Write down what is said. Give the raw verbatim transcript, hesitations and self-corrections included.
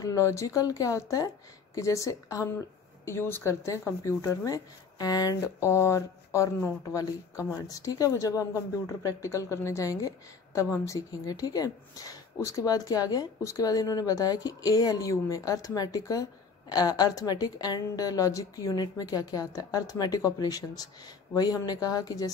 Logical क्या होता है कि जैसे हम यूज़ करते हैं कंप्यूटर में एंड और और नॉट वाली कमांड्स, ठीक है। वो जब हम कंप्यूटर प्रैक्टिकल करने जाएंगे तब हम सीखेंगे, ठीक है। उसके बाद क्या आ गया, उसके बाद इन्होंने बताया कि A L U में arithmetic arithmetic and logic unit में क्या क्या आता है। अर्थमेटिक ऑपरेशंस, वही हमने कहा कि जैसे।